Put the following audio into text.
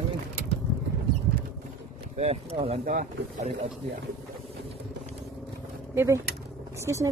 Eh, no, lanta. Arik out niya. Bebe, excuse me.